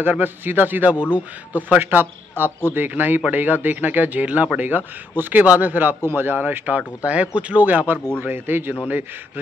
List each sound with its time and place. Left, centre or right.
0.0 s speech: right